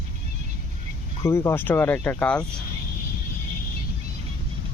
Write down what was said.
খুবই কষ্টকর একটা কাজ।